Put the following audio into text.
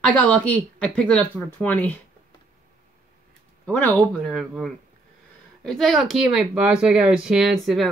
I got lucky. I picked it up for 20. I want to open it. It's like I'll keep my box so I got a chance if